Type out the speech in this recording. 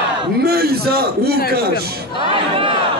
Mejza Łukasz.